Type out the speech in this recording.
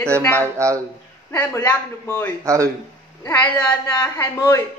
Thêm mày, ừ. 2 lên 15 được 10. Ừ. 2 lên 20.